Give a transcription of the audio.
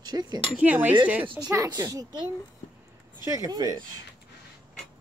Chicken. You can't waste it. It's not chicken. Chicken fish.